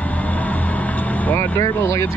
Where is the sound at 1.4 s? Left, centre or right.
Left.